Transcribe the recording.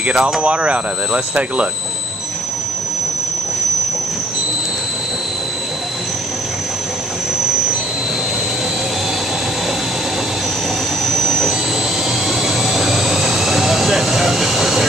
Get all the water out of it. Let's take a look.